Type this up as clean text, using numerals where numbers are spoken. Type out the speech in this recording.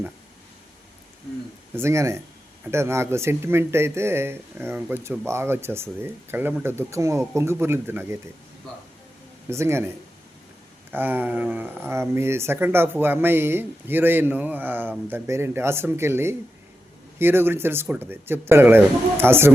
నిజంగానే అంటే నాకు సెంటిమెంట్ అయితే కొంచెం బాగా వచ్చేస్తుంది. కళ్ళెమ్మట దుఃఖం పొంగి పొర్లుద్ది నాకైతే నిజంగానే. మీ సెకండ్ హాఫ్ అమ్మాయి హీరోయిన్, దాని పేరేంటి, ఆశ్రమంకి వెళ్ళి హీరో గురించి తెలుసుకుంటుంది, చెప్తాడు అక్కడ ఆశ్రమం.